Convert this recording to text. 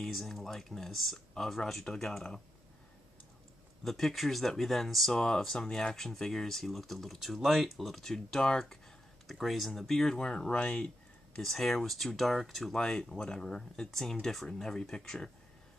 Amazing likeness of Roger Delgado. The pictures that we then saw of some of the action figures, he looked a little too light, a little too dark, the grays in the beard weren't right, his hair was too dark, too light, whatever. It seemed different in every picture.